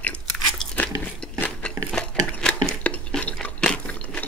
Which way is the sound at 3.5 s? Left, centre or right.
Centre.